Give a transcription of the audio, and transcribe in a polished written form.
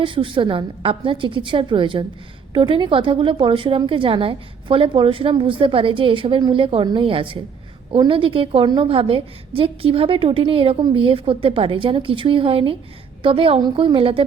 সুস্থ নন, আপনার চিকিৎসার প্রয়োজন। টোটনি কথাগুলো পরশুরামকে জানায়, ফলে পরশুরাম বুঝতে পারে যে এসবের মূলে কর্ণই আছে। অন্যদিকে কর্ণ ভাবে যে কিভাবে টোটিনি এরকম বিহেভ করতে পারে, যেন কিছুই হয়নি। তবে অঙ্কই মেলাতে।